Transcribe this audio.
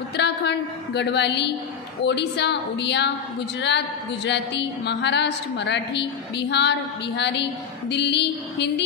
Uttarakhand Garhwali, Odisha Odia, Gujarat Gujarati, Maharashtra Marathi, Bihar Bihari, Delhi Hindi.